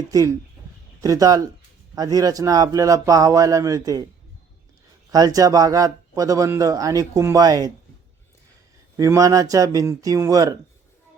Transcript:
येथील त्रिताल अधिरचना आपल्याला पाहावयाला मिळते. खालच्या भागात पदबंध आणि कुंभ आहेत. विमानाच्या भिंतींवर.